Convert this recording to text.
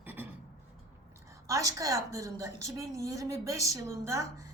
Aşk hayatlarında 2025 yılında.